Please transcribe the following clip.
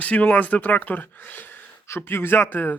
Постійно лазити в трактор, щоб їх взяти.